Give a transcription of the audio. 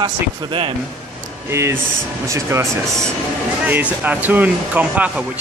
Classic for them is, muchas gracias, is atún con papa, which